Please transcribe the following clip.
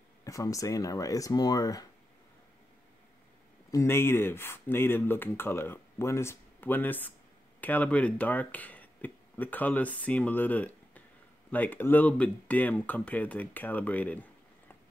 If I'm saying that right. It's more native looking color. When it's calibrated dark, the colors seem a little bit dim compared to calibrated.